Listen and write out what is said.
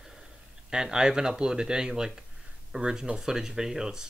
And I haven't uploaded any, like, original footage videos.